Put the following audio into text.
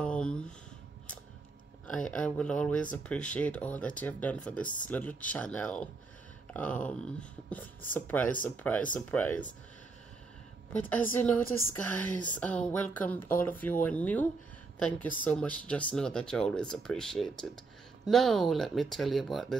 I will always appreciate all that you have done for this little channel. Surprise, surprise, surprise. But as you notice, guys, welcome all of you who are new. Thank you so much. Just know that you're always appreciated. Now, let me tell you about this.